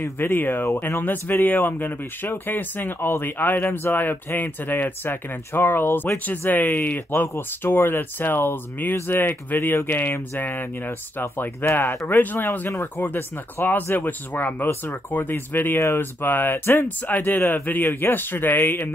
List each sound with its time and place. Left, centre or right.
0.0 s speech: left
11.1 s speech: left